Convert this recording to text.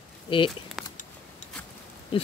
E il